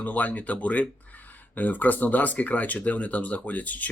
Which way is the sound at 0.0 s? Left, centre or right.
Left.